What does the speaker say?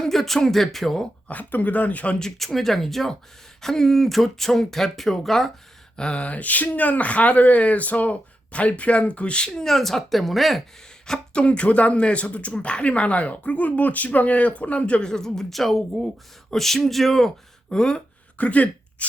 한교총 대표, 합동교단 현직 총회장이죠. 한교총 대표가 신년 하례에서 발표한 그 신년사 때문에 합동교단 내에서도 조금 말이 많아요. 그리고 뭐 지방의 호남 지역에서도 문자 오고 심지어 그렇게